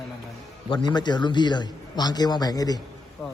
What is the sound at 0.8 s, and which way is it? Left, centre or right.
A man's voice, centre.